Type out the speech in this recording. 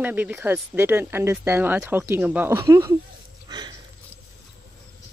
Maybe because they don't understand what I'm talking about.